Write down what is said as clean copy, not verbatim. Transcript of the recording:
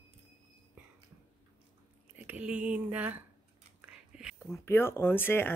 Mira qué linda. Cumplió 11 años.